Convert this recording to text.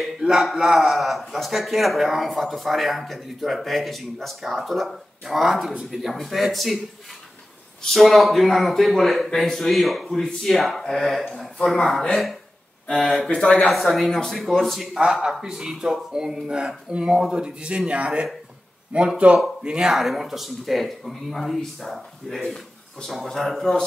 La scacchiera, poi avevamo fatto fare anche addirittura il packaging, la scatola. Andiamo avanti così vediamo i pezzi. Sono di una notevole, penso io, pulizia formale. Questa ragazza nei nostri corsi ha acquisito un modo di disegnare molto lineare, molto sintetico, minimalista, direi. Possiamo passare al prossimo.